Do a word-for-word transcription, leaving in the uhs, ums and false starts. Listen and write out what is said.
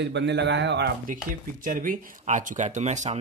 बनने लगा है और आप देखिए पिक्चर भी आ चुका है। तो मैं सामने।